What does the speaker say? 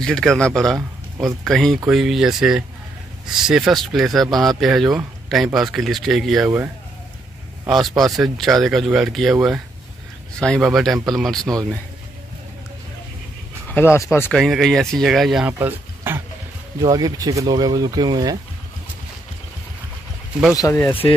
Exit करना पड़ा और कहीं कोई भी जैसे सेफेस्ट प्लेस है वहाँ पे है जो टाइम पास के लिए स्टे किया हुआ है। आसपास से चारे का जुगाड़ किया हुआ है साईं बाबा टेम्पल मंदसौर में। हर आसपास कहीं ना कहीं ऐसी जगह है जहाँ पर जो आगे पीछे के लोग हैं वो रुके हुए हैं। बहुत सारे ऐसे।